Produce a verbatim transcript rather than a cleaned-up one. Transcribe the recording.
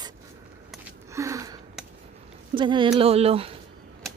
Diyan na yung lolo.